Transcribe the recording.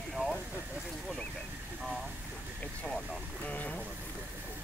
Ja, det finns två lok där. Ja. Ett Sala och så kommer.